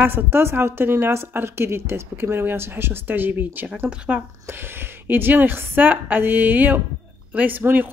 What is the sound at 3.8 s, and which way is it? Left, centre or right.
Speech, right.